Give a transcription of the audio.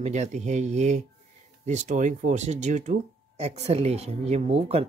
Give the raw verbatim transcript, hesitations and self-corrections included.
में जाती है ये restoring forces due to acceleration. ये मूव करता।